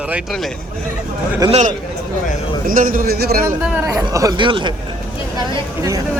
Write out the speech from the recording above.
റൈറ്ററല്ലേ? എന്താണ് ഇത് പറയാനുള്ളത്? ഒന്നുമല്ലേ?